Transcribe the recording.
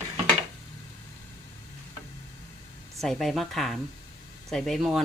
ใส่ใบมะขาม ใส่ใบมอน